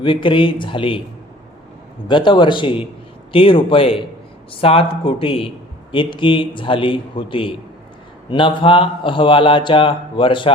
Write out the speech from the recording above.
विक्री झाली. गतवर्षी ती रुपये 7 कोटी इतकी झाली होती. नफा अहवालाच्या वर्षात.